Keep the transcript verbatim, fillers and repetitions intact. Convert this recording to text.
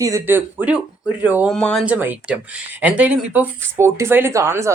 ചെയ്തിട്ട് ഒരു ഒരു രോമാഞ്ചം ഐറ്റം. എന്തായാലും ഇപ്പോൾ സ്പോട്ടിഫൈയിൽ കാണാൻ.